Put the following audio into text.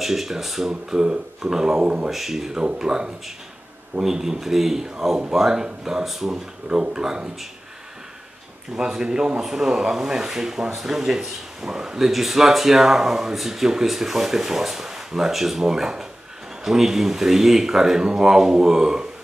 Aceștia sunt până la urmă și rău platnici. Unii dintre ei au bani, dar sunt rău platnici. V-ați gândit la o măsură anume să-i constrângeți? Legislația, zic eu că este foarte proastă în acest moment. Unii dintre ei care nu au